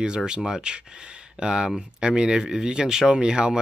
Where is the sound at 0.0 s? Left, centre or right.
Right.